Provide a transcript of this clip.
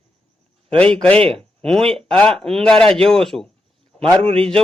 રહી કહે, હું આ અંગારા જેવો છું. મારું રીઝવવું.